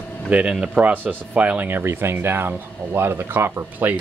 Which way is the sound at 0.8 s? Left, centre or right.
Right.